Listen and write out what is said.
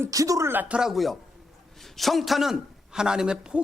기도를 낳더라고요. 성탄은 하나님의